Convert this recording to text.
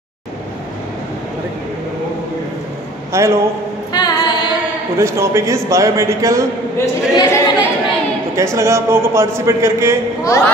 Hello. Today's topic is biomedical. तो कैसे लगा आप लोगों को पार्टिसिपेट करके?